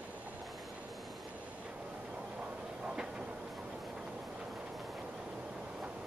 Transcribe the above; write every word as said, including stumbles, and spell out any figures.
(no speech)